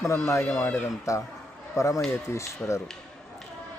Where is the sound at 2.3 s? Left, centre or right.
Left.